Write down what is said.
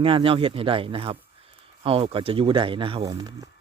งานที่เราเฮ็ดให้ได้นะครับ เฮาก็จะอยู่ได้นะครับผม